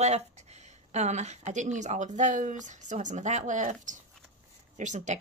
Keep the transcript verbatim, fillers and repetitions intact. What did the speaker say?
Left. Um, I didn't use all of those. Still have some of that left. There's some